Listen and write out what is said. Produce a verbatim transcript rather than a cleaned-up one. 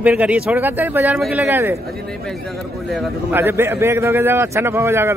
फिर घर ही छोड़ कर बाजार में क्यों लगाए थे? अजी नहीं बेचते, अगर कोई लेगा तो। अच्छा, बे, बेच दोगे जब अच्छा नफा हो जाएगा।